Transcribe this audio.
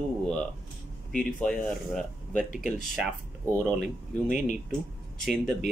Purifier vertical shaft overhauling, you may need to change the